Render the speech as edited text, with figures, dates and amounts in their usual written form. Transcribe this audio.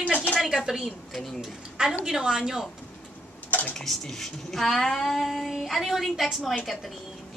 Nagkita ni Kathryn? Kanina. Anong ginawa nyo? Nag-Chris TV. Ay, ano yung huling text mo kay Kathryn?